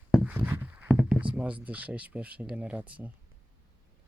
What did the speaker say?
Z Mazdy 6 pierwszej generacji.